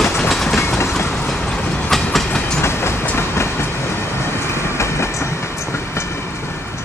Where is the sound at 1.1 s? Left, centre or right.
Centre.